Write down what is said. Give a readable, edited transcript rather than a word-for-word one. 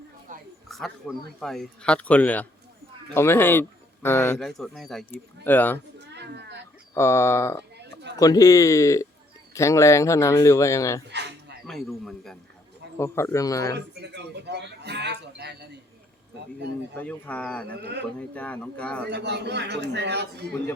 คัดคนขึ้นไป คัดคนเลยเหรอเขาไม่ให้ ไม่ให้ไลฟ์สดไม่ให้ถ่ายคลิป เออคนที่แข็งแรงเท่านั้นหรือว่ายังไง ไม่รู้เหมือนกันครับผม เขาคัดยังไง สวัสดีคุณประยุพานะผมคนให้จ้าน้องก้าวนะครับผมคุณจะ